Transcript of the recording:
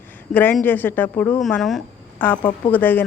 Grind చేసేటప్పుడు మనం ఆ పప్పుకు తగిన.